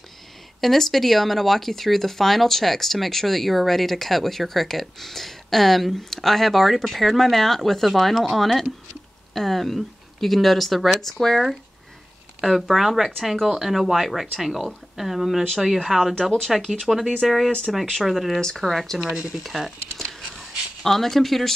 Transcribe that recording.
In this video, I'm going to walk you through the final checks to make sure that you are ready to cut with your Cricut. I have already prepared my mat with the vinyl on it. You can notice the red square, a brown rectangle, and a white rectangle. I'm going to show you how to double check each one of these areas to make sure that it is correct and ready to be cut. On the computer